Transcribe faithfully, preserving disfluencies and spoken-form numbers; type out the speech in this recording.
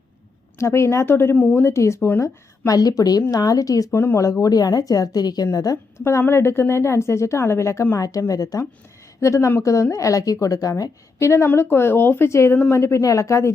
അപ്പോൾ ഇതിനകത്തോട്ടൊരു മൂന്ന് ടീസ്പൂണ് മല്ലിപ്പൊടിയും നാല് ടീസ്പൂണ് മുളക് പൊടിയാണ് ചേർത്തിരിക്കുന്നത്. അപ്പോൾ നമ്മൾ എടുക്കുന്നതിന്റെ അനുസരിച്ചിട്ട് അളവിലൊക്കെ മാറ്റം വരുത്താം. എന്നിട്ട് നമുക്കിതൊന്ന് ഇളക്കി കൊടുക്കാമേ. പിന്നെ നമ്മൾ ഓഫ് ചെയ്തെന്ന് പറഞ്ഞ് പിന്നെ ഇളക്കാതിരിക്കുക.